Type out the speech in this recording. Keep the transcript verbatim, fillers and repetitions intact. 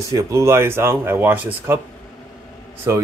See, the blue light is on. I wash this cup. So.